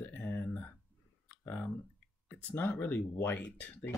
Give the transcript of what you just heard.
And it's not really white. They